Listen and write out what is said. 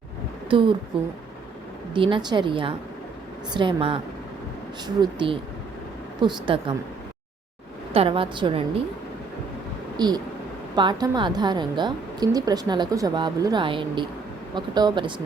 తూర్పు, దినచర్య, శ్రమ, శృతి, పుస్తకం. తర్వాత చూడండి, ఈ పాఠం ఆధారంగా కింది ప్రశ్నలకు జవాబులు రాయండి. ఒకటవ ప్రశ్న.